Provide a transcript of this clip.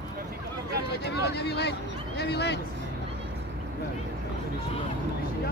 Nevyleť, nevyleť, nevyleť!